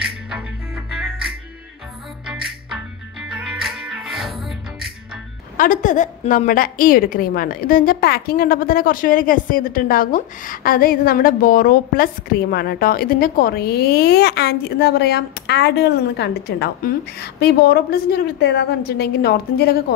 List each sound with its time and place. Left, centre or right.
0.3 s music: centre
2.2 s music: centre
5.6 s a woman's voice: left